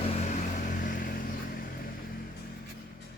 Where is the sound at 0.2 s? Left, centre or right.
Left.